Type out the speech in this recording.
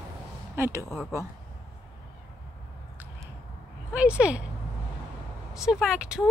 Adorable. What is it? It's a ragdoll.